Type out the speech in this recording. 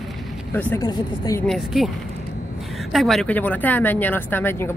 Összegörösített, így néz ki. Megvárjuk, hogy a vonat elmenjen, aztán megyünk a